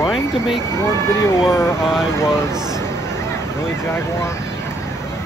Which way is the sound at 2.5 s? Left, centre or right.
Right.